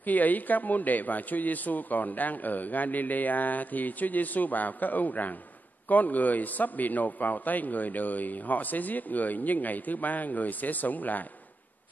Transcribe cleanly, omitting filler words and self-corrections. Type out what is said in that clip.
Khi ấy các môn đệ và Chúa Giêsu còn đang ở Galilea thì Chúa Giêsu bảo các ông rằng: Con người sắp bị nộp vào tay người đời, họ sẽ giết người, nhưng ngày thứ ba người sẽ sống lại.